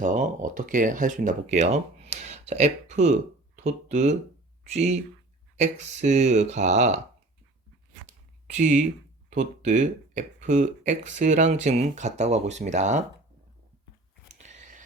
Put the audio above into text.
어떻게 할 수 있나 볼게요. 자, f dot gx가 g dot fx랑 지금 같다고 하고 있습니다.